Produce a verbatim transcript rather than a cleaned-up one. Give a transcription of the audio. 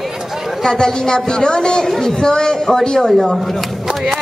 Catalina Pirone y Zoe Oriolo. Muy bien.